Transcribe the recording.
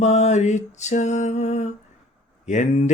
മരിച്ച എന്റെ.